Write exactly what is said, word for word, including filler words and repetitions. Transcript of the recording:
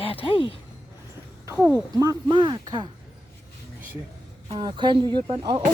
ดให้ถูกมาก ๆ ค่ะ Let me see. อ่า can you use one? Oh.